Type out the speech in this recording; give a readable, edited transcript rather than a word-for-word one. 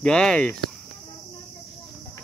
Guys.